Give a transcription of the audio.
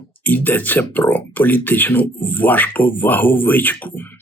Йдеться про політичну важковаговичку.